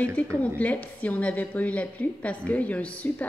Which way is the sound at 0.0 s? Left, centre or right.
Centre.